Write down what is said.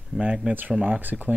Magnets from OxiClean.